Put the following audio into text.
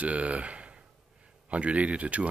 180 to